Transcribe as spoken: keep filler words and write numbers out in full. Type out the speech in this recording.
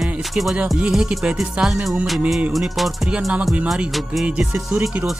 इसके वजह ये है कि पैंतीस साल में उम्र में उन्हें पोर्फिरिया नामक बीमारी हो गई, जिससे सूर्य की रोशनी।